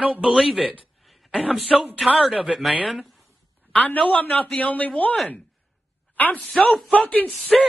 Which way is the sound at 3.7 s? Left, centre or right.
Left.